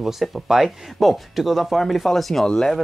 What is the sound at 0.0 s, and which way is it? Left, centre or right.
Speech, centre.